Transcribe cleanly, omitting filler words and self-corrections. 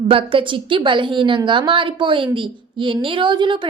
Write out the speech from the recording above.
బక్కచిక్కి బలహీనంగా మారిపోయింది. ఎన్ని రోజులు?